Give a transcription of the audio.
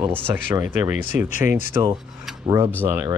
Little section right there, but you can see the chain still rubs on it right.